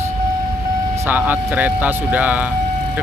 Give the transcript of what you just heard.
Saat kereta sudah